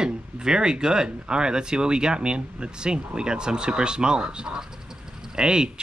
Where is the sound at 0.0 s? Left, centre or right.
Centre.